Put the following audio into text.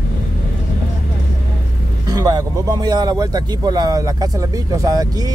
Vaya, como vamos a ir a dar la vuelta aquí por la casa de los bichos, o sea, de aquí.